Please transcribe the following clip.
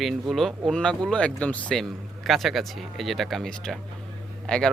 প্রিন্টগুলো, ওড়নাগুলো একদম সেম কাছাকাছি। এই যেটা কামিজটা 11।